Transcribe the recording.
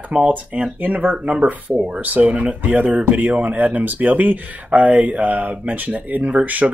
Malt and invert number 4. So in the other video on Adnams BLB, I mentioned that invert